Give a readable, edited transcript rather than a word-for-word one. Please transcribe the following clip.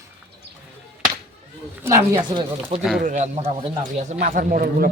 নাভি আছে ভাই, প্রতি গরুর মোটামুটি নাভি আছে, মাথার মডেলগুলো।